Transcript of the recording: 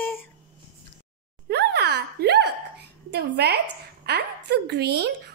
Lola, look! The red and the green.